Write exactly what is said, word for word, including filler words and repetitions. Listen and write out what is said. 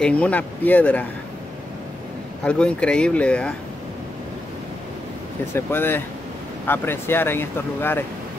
En una piedra. Algo increíble, ¿verdad? Que se puede apreciar en estos lugares.